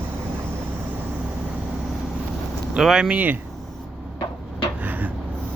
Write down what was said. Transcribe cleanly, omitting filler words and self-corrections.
Давай мені.